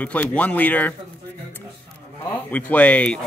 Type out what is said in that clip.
We play one leader. We play